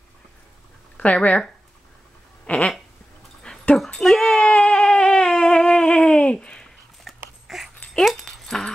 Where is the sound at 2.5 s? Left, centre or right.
Left.